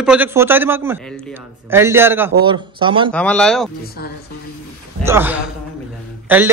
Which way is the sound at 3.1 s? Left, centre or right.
Centre.